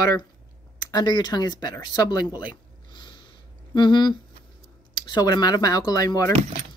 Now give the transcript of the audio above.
Water under your tongue is better, sublingually. So when I'm out of my alkaline water,